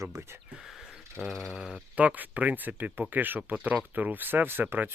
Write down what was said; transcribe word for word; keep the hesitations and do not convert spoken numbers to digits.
Робити. Е, так, в принципі, поки що по трактору все, все працює.